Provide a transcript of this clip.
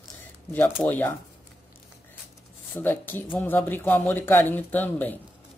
De apoiar. Isso daqui vamos abrir com amor e carinho também.